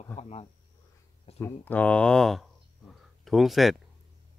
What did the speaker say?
ค่อยมากระทุ้ง อ๋อ ทุ้งเสร็จ